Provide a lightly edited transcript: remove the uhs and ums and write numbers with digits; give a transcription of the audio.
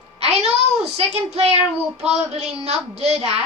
I know second player will probably not do that.